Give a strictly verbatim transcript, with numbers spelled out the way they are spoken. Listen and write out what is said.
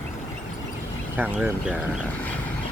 ช่างเริ่มจะ